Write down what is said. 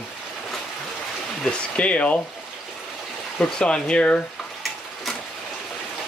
The scale hooks on here.